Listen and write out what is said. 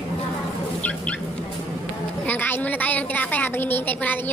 Ayan, kain muna tayo ng tinapay habang hinihintay po natin yung